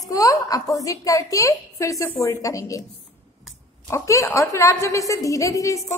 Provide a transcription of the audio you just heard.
इसको अपोजिट करके फिर से फोल्ड करेंगे। ओके, और फिर आप जब इसे धीरे धीरे इसको